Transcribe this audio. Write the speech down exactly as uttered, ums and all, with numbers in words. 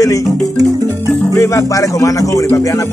Ni. Kwe ma bale ko mana ko ni ba.